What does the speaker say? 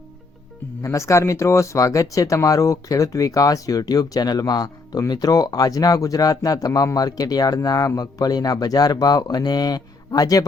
નમસ્કાર મિત્રો, સ્વાગત છે તમારું ખેડૂત વિકાસ યુટ્યુબ ચેનલમાં. તો મિત્રો, આજના ગુજરાતના તમામ માર્કેટ યાર્ડના મગફળીના બજાર ભાવ અને આજે.